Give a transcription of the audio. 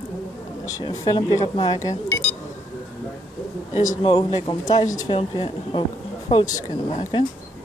Als je een filmpje gaat maken, is het mogelijk om tijdens het filmpje ook foto's te kunnen maken.